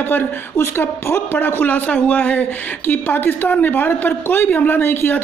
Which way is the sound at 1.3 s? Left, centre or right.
Left.